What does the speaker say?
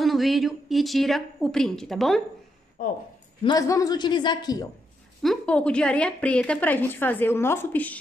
No vídeo e tira o print, tá bom? Ó, nós vamos utilizar aqui, ó, um pouco de areia preta pra gente fazer o nosso